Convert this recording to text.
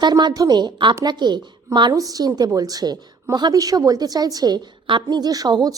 তার মাধ্যমে আপনাকে মানুষ চিনতে বলছে। মহাবিশ্ব বলতে চাইছে, আপনি যে সহজ।